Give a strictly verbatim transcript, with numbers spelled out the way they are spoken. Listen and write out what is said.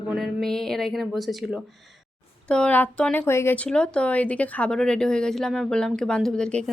বোনের মেয়ে, এরা এখানে বসেছিল। তো রাত তো অনেক হয়ে গেছিলো, তো এদিকে খাবারও রেডি হয়ে গেছিলো। আমি বললাম কি বান্ধবীদেরকে এখানে।